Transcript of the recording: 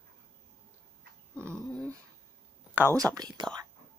90年代。